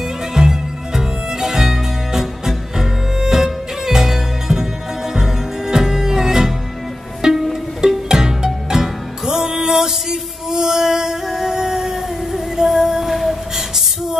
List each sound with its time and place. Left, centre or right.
0.3 s music: centre
11.2 s music: centre
11.5 s a sound: centre